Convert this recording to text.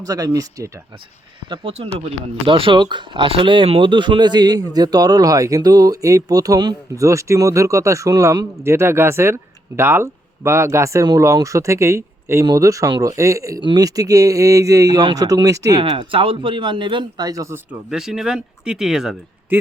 জায়গায় মিষ্টি এটা। আচ্ছা। এটা প্রচন্ড পরিমাণ মিষ্টি। দর্শক, আসলে মধু শুনেছি যে তরল হয়, কিন্তু এই প্রথম যষ্টি মধুর কথা শুনলাম, যেটা গাছের ডাল বা গাছের মূল অংশ থেকেই এই মধুর সংগ্রহ। এই মিষ্টি কি এই যে এই অংশটুকু মিষ্টি? হ্যাঁ, চাউল পরিমাণ নেবেন তাই যথেষ্ট, বেশি নেবেন তিতি হয়ে যাবে।